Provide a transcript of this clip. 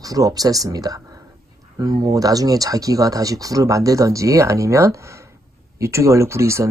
굴을 없앴습니다. 뭐 나중에 자기가 다시 굴을 만들던지 아니면 이쪽에 원래 굴이 있었는데.